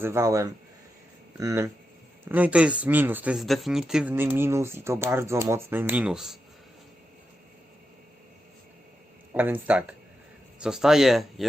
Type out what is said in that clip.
Nazywałem. No i to jest minus, to jest definitywny minus i to bardzo mocny minus. A więc tak, zostaje.